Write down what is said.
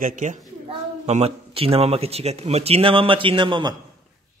क्या? मामा, चीना मामा के चीका, चीना मामा, चीना मामा।